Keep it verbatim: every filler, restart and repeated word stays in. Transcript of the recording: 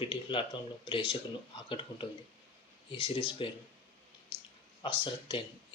ప్లాట్ఫామ్లో ప్రేక్షకులను ఆకట్టుకుంటుంది. ఈ సిరీస్ పేరు అస్రతేన్.